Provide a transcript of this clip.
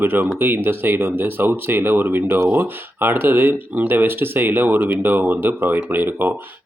பெட்ரூமுக்கு இந்த சைடு வந்து சவுத் சைடில் ஒரு விண்டோவும், அடுத்தது இந்த வெஸ்ட் சைடில் ஒரு விண்டோவும் வந்து ப்ரொவைட் பண்ணியிருக்கோம்.